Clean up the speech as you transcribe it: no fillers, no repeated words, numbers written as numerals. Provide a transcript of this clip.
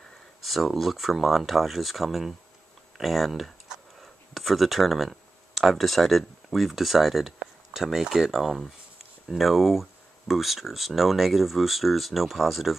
So look for montages coming, and for the tournament, we've decided to make it no boosters, no negative boosters, no positive.